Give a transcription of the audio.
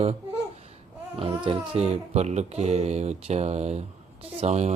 నాకు తెలిసి పళ్ళుకి వచ్చే సమయం.